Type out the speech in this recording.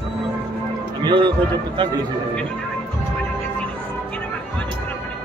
A mí no otro espectáculo. Sí.